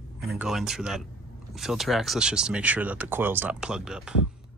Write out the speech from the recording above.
I'm gonna go in through that filter access just to make sure that the coil's not plugged up.